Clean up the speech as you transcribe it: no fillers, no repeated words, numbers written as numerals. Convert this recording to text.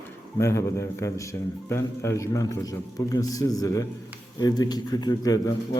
Merhaba değerli kardeşlerim. Ben Ercüment Hoca. Bugün sizlere evdeki kötülüklerden